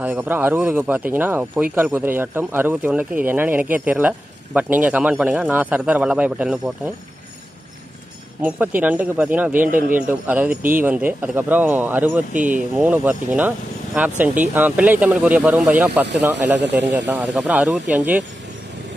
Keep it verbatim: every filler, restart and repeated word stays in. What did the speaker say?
அதுக்கப்புறம் அறுபதுக்கு பார்த்தீங்கன்னா பொய்க்கால் குதிரையாட்டம். அறுபத்தி ஒன்றுக்கு இது என்னென்னு எனக்கே தெரில, பட் நீங்கள் கமெண்ட் பண்ணுங்கள். நான் சர்தார் வல்லபாய் பட்டேல்னு போட்டேன். முப்பத்தி ரெண்டுக்கு பார்த்தீங்கன்னா வேண்டும் வேண்டும், அதாவது டி வந்து. அதுக்கப்புறம் அறுபத்தி மூணு பார்த்தீங்கன்னா ஆப்ஷன் டி. பிள்ளை தமிழுக்குரிய பருவம் பார்த்தீங்கன்னா பத்து தான், எல்லாருக்கும் தெரிஞ்சது தான். அதுக்கப்புறம் அறுபத்தி அஞ்சு.